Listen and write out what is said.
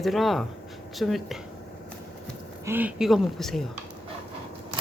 얘들아, 좀 이거 한번 보세요.